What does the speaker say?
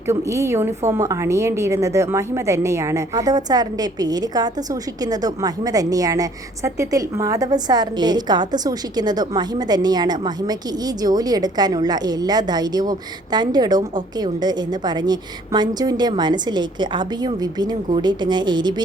ഈ യൂണിഫോം അണിയേണ്ടിയിരുന്നത് മഹിമ തന്നെയാണ്. മാധവ സാറിന്റെ പേര് കാത്തു സൂക്ഷിക്കുന്നതും മഹിമ തന്നെയാണ്. സത്യത്തിൽ മാധവ സാറിന്റെ പേര് കാത്തു സൂക്ഷിക്കുന്നതും മഹിമ തന്നെയാണ്. മഹിമയ്ക്ക് ഈ ജോലി എടുക്കാനുള്ള എല്ലാ ധൈര്യവും തന്റെ ഇടവും ഒക്കെയുണ്ട് എന്ന് പറഞ്ഞ് മഞ്ജുവിന്റെ മനസ്സിലേക്ക് അഭിയും വിപിനും കൂടിയിട്ടിങ്ങ് എരിപി.